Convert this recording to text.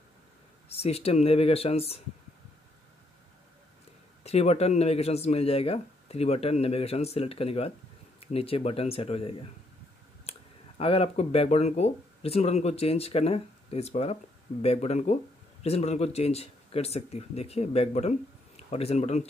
System navigations, 3 button navigations मिल जाएगा। 3 button navigation select करने के बाद नीचे बटन सेट हो जाएगा। अगर आपको बैक बटन को रिसेंट बटन को चेंज करना है तो इस पर आप बैक बटन को रिसेंट बटन को चेंज कर सकती हो। देखिए बैक बटन और रिसेंट बटन।